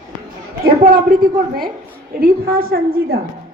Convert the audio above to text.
এরপর আবৃত্তি করবে রিফা সঞ্জিদা।